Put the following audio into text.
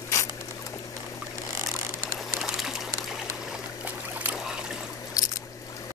(no speech)